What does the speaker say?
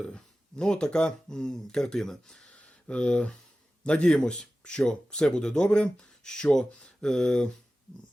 Ну, така картина. Надіємось, що все буде добре, що